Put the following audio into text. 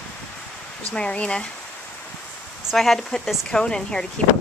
Here's my arena. So I had to put this cone in here to keep it